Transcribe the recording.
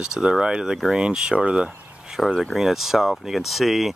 Just to the right of the green, short of the green itself, and you can see